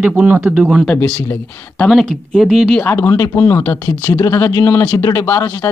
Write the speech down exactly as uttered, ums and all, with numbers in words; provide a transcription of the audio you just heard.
পূর্ণ হতে দু ঘন্টা বেশি লাগে। তার মানে কি, এ দিয়ে দিয়ে আট ঘন্টায় পূর্ণ হতো, ছিদ্র থাকার জন্য মানে ছিদ্রটা বার হচ্ছে, তার।